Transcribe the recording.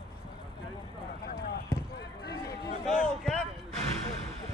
Go, Kev.